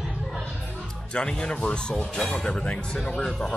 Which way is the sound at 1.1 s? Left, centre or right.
Centre.